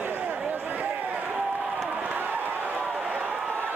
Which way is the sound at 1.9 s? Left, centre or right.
Right.